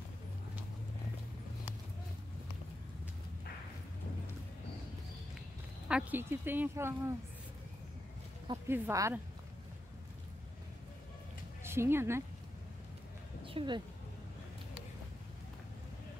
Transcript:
Aqui que tem aquelas capivara. Tinha, né? Deixa eu ver.